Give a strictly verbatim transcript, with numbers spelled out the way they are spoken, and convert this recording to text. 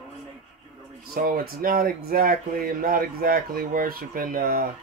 So it's not exactly, I'm not exactly worshiping, uh,